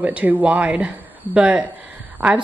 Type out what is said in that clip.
Bit too wide, but I've